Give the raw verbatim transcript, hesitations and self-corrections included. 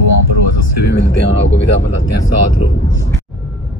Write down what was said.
वहाँ पर उससे भी मिलते हैं और आपको भी साथ मिलाते हैं साथ रहो।